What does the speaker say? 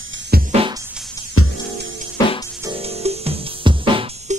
(no speech)